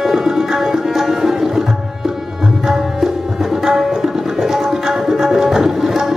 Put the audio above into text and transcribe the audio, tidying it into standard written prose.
(no speech)